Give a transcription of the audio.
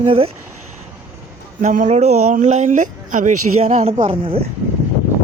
നമ്മളോട് ഓൺലൈനിൽ അപേക്ഷിക്കാനാണ് പറഞ്ഞത്.